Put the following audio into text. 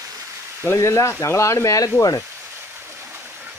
നിങ്ങളില്ല, ഞങ്ങളാണ് മേലേക്ക് പോവാണ്.